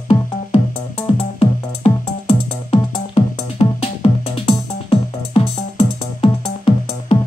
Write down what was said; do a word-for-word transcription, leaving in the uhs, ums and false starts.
(no speech)